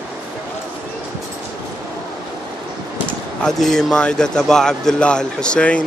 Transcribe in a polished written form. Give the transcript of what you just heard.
هذه مائدة أبا عبد الله الحسين.